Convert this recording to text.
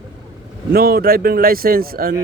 No driving license and